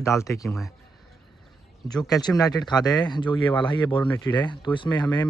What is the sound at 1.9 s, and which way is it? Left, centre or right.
Speech, centre.